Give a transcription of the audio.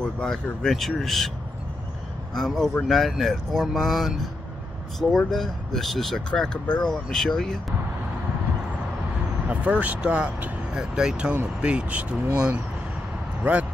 Biker Adventures. I'm overnighting at Ormond, Florida. This is a Cracker Barrel. Let me show you. I first stopped at Daytona Beach, the one right